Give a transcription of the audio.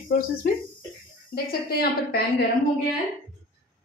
Process में। देख सकते हैं यहाँ पर पैन गर्म हो गया है।